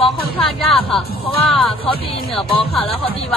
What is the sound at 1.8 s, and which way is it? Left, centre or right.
Speech, centre.